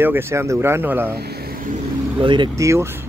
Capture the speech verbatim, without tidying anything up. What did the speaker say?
Que sean de Durazno a la, los directivos.